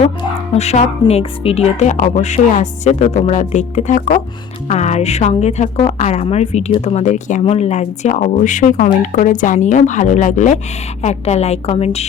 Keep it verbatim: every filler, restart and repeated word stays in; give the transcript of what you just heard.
সব নেক্সট ভিডিওতে অবশ্যই আসছে, তো তোমরা দেখতে থাকো আর সঙ্গে থাকো। আর আমার ভিডিও তোমাদের কেমন লাগছে অবশ্যই কমেন্ট করে জানিও। ভালো লাগলে একটা লাইক, কমেন্ট।